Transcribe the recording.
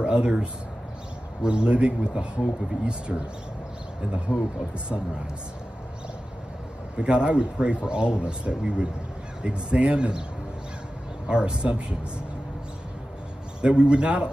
For others, we're living with the hope of Easter and the hope of the sunrise. But God, I would pray for all of us that we would examine our assumptions, that we would not